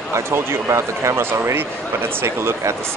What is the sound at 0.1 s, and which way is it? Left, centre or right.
Speech, right.